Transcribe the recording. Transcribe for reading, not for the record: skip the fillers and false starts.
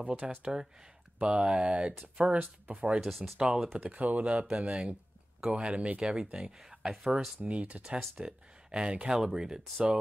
Tester. But first, before I just install it, put the code up, and then go ahead and make everything, I first need to test it and calibrate it. So